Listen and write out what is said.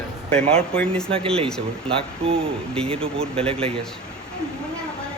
বেমাৰত পৰিম নিচিনা কেলৈ লাগিছে বাৰু? নাকটো, ডিঙিটো বহুত বেলেগ লাগি আছে।